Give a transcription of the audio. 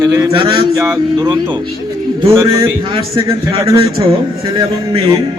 যারা যা দুরন্ত দৌড়ে first, second, third হয়েছে, ছেলে এবং মেয়ে।